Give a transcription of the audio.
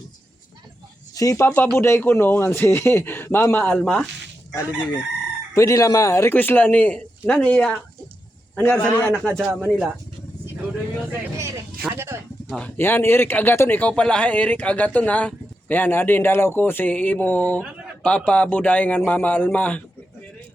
Si Papa Buday kuno ngan si Mama Alma. Pwede la ma-request la ni nano iya, ano ngaran sa niya anak nga sa Manila? Yan, Eric Agaton, ikaw pala ha, Eric Agaton, ha. Yan, adi, dalaw ko si imo Papa Buday ngan Mama Alma.